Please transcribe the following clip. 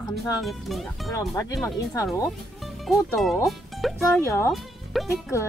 감사하겠습니다. 그럼 마지막 인사로 구독, 좋아요, 댓글.